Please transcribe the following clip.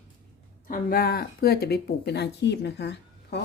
ทำว่าเพื่อจะไปปลูกเป็นอาชีพนะคะ